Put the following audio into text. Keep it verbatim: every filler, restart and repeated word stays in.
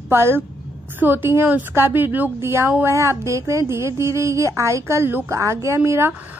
Pulse होती हैं उसका भी लुक दिया हुआ है। आप देख रहे हैं धीरे धीरे ये आई का लुक आ गया मेरा।